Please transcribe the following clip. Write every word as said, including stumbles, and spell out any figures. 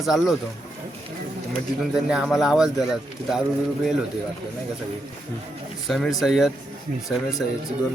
चाललो होतो, तर मग तिथून त्यांनी आम्हाला आवाज दिला. ते दारू बिरू पेल होते वाटतं नाही का सगळे. समीर सय्यद, समीर सय्यदचे दोन.